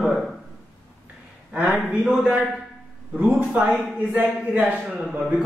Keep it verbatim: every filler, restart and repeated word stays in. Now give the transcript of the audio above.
And we know that root five is an irrational number.